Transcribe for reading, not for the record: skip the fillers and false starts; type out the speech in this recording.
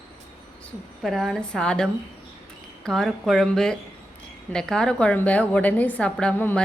சூப்பரான சாதம், காரக்குழம்பு. இந்த காரக்குழம்ப உடனே சாப்பிடாம.